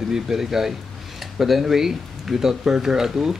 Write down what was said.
Delivery guy. But anyway, without further ado,